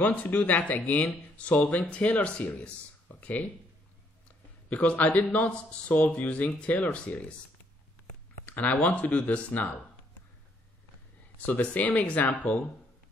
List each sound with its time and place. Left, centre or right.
0.0 s speech: left
4.6 s speech: left
8.5 s speech: left
11.4 s speech: left